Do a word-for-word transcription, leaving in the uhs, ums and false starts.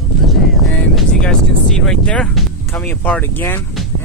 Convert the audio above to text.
And as you guys can see right there, coming apart again.